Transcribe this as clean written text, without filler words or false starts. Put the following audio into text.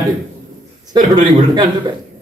සෙරොටොනින් උඩට ගන්න බෑ.